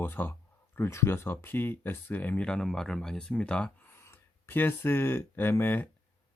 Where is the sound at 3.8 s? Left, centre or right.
Left.